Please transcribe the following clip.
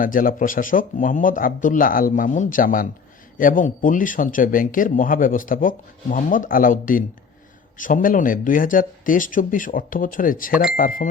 জেলা প্রশাসক মোহাম্মদ আবদুল্লাহ আল মামুন জামান এবং পল্লী সঞ্চয় ব্যাংকের মহাব্যবস্থাপক মোহাম্মদ আলাউদ্দিন। সম্মেলনে 2023-24 অর্থবছরের সেরা পারফরমেন্স।